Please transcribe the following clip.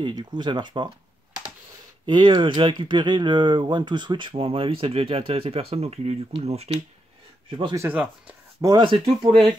Et du coup ça marche pas. Et j'ai récupéré le One Two Switch. Bon, à mon avis, ça devait intéresser personne, donc du coup ils l'ont jeté. Je pense que c'est ça. Bon, là c'est tout pour les.